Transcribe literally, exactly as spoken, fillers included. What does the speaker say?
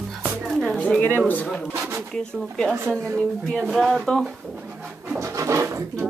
Ya, seguiremos. Aquí es lo que hacen el empiedrado.